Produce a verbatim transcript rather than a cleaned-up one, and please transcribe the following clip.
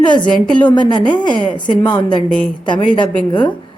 Gentle women అనే cinema ఉందండి, Tamil dubbing.